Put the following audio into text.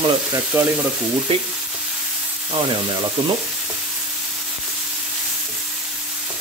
നമ്മൾ തക്കാളിയും കൂടെ കൂട്ടി അവനെ ഒന്ന് ഇളക്കുന്നു.